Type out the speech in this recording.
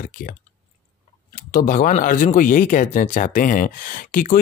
किया। तो भगवान अर्जुन को यही कहना चाहते हैं कि कोई